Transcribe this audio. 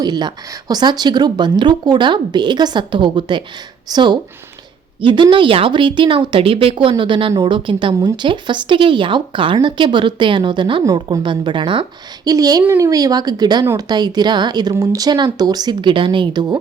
ಇಲ್ಲ. ಹೊಸ ಚಿಗುರು ಬಂದರೂ ಕೂಡ ಬೇಗ ಸತ್ತು ಹೋಗುತ್ತೆ. ಸೊ ಇದನ್ನು ಯಾವ ರೀತಿ ನಾವು ತಡಿಬೇಕು ಅನ್ನೋದನ್ನು ನೋಡೋಕ್ಕಿಂತ ಮುಂಚೆ ಫಸ್ಟಿಗೆ ಯಾವ ಕಾರಣಕ್ಕೆ ಬರುತ್ತೆ ಅನ್ನೋದನ್ನು ನೋಡ್ಕೊಂಡು ಬಂದ್ಬಿಡೋಣ. ಇಲ್ಲಿ ಏನು ನೀವು ಇವಾಗ ಗಿಡ ನೋಡ್ತಾ ಇದ್ದೀರಾ, ಇದ್ರ ಮುಂಚೆ ನಾನು ತೋರಿಸಿದ ಗಿಡನೇ ಇದು.